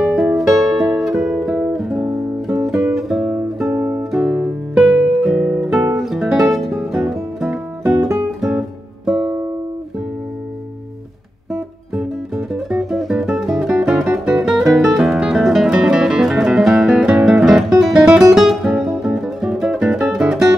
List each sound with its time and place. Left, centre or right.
0.0 s music: centre
3.6 s music: right
4.1 s guitar: centre
6.0 s music: centre
11.5 s music: centre